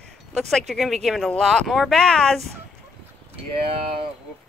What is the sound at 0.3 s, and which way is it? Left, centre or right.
Speech, centre.